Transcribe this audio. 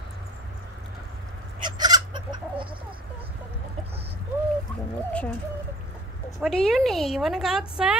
What do you need? You want to go outside?